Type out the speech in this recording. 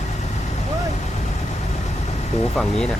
หูฝั่งนี้นะ